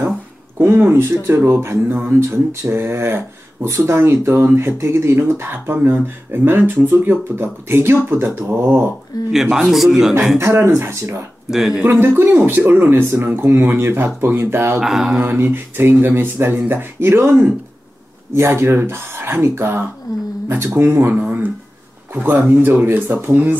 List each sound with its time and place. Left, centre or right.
0.6 s speech: right
9.3 s speech: centre
9.8 s mantra: centre
10.3 s speech: right
11.5 s mantra: centre
11.8 s speech: right
14.8 s mantra: centre
15.2 s speech: right
21.2 s a sound: right
22.1 s speech: right